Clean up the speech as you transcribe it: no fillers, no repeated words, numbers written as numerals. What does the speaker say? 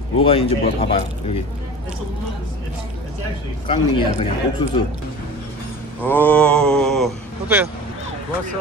뭐가 있는지 뭐야 봐봐요. 여기 깡냉이야 그냥 옥수수. 오, 어때요? 좋았어.